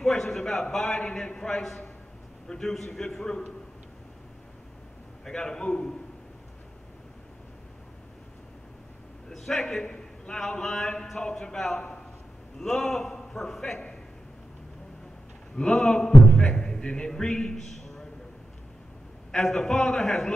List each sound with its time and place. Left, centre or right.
0.0 s a man's voice: centre
5.2 s a man's voice: centre
9.3 s a man's voice: centre
11.5 s a man's voice: centre
15.5 s a man's voice: centre
19.3 s a man's voice: centre